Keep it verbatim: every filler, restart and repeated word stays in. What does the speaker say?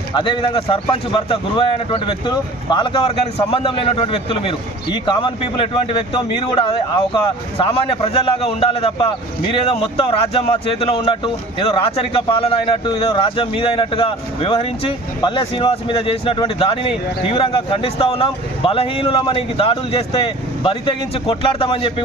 అదేవిధంగా సర్పంచ్ భర్త గురువయ్య అయినటువంటి వ్యక్తులు, పాలక వర్గానికి సంబంధం లేనటువంటి వ్యక్తులు. మీరు ఈ కామన్ పీపుల్ ఎటువంటి వ్యక్తో మీరు కూడా అదే ఆ ఒక సామాన్య ప్రజల్లాగా ఉండాలి తప్ప మీరేదో మొత్తం రాజ్యం మా చేతిలో ఉన్నట్టు, ఏదో రాచరిక పాలన అయినట్టు, ఏదో రాజ్యం మీద అయినట్టుగా వ్యవహరించి పల్లె శ్రీనివాస్ మీద చేసినటువంటి దాడిని తీవ్రంగా ఖండిస్తూ ఉన్నాం. బలహీనులమని దాడులు చేస్తే బరి తెగించి కొట్లాడతామని చెప్పి.